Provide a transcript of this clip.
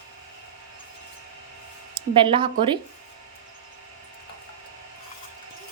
ಬೆಲ್ಲ ಹಾಕೋರಿ.